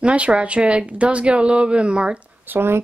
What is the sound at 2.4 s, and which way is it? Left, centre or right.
Speech, right.